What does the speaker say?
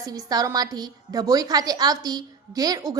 વિસ્તારોમાંથી ડભોઈ ખાતે આવતી ગેર.